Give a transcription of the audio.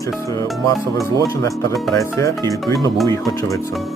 Участь у масових злочинах та репресіях і, відповідно, був їх очевидцем.